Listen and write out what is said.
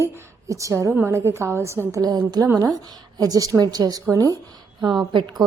ఇచ్చారు. మనకి కావాల్సినంత లెంత్లో మనం అడ్జస్ట్మెంట్ చేసుకొని పెట్టుకో.